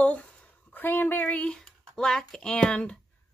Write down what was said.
Cranberry, black, and